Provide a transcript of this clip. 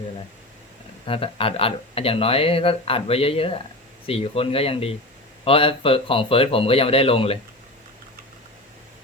อะไร ถ้าอัดอย่างน้อยก็อัดไว้เยอะๆอะสี่คนก็ยังดี เพราะของเฟิร์สผมก็ยังไม่ได้ลงเลย